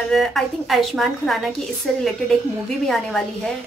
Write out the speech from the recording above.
I think Ayushmann Khurrana की इससे related एक मूवी भी आने वाली है।